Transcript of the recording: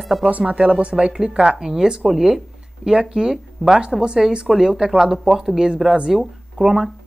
Nesta próxima tela você vai clicar em escolher e aqui basta você escolher o teclado Português Brasil Chroma.